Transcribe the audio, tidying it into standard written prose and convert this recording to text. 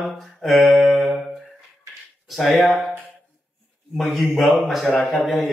Saya menghimbau masyarakat ya.